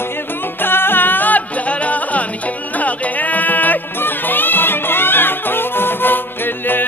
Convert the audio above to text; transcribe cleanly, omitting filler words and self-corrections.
إذن قدران كلاغي.